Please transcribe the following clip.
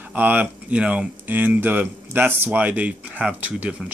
You know, and that's why they have two different